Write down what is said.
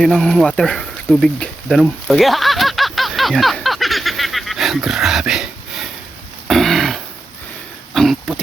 Yun ang water, tubig, danom. Yan. Grabe. Ang puti.